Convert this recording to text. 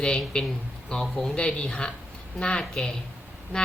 ดงเป็นหงอคงได้ดีฮะ หน้าแก่